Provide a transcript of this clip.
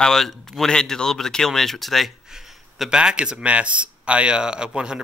I went ahead and did a little bit of cable management today. The back is a mess. I 100.